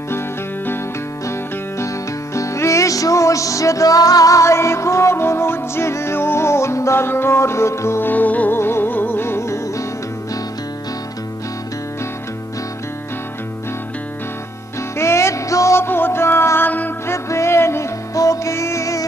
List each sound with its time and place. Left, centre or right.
1.2 s music: left
8.1 s music: left
8.5 s music: left
15.0 s music: left
17.1 s music: left